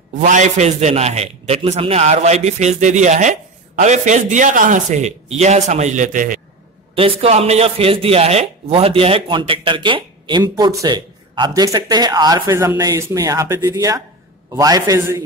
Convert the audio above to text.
Y phase देना है। That means हमने RYB phase दे दिया है। अब ये फेज दिया कहां से है यह समझ लेते हैं। तो इसको हमने जो फेज दिया है वह दिया है कॉन्टेक्टर के इनपुट से। आप देख सकते हैं आर फेज हमने इसमें यहाँ पे दे दिया, वाई फेज।